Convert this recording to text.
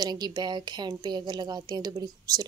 तरह की back hand पे अगर लगाते हैं तो बड़ी खूबसूरत।